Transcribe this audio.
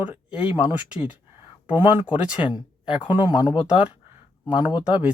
এই মানুষটির প্রমাণ করেছেন এখনও মানবতা।